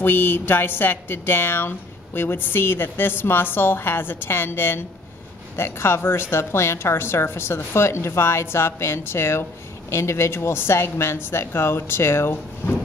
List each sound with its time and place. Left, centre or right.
0.0 s a woman's voice: left